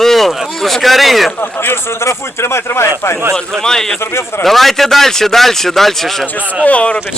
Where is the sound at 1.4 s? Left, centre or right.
Left.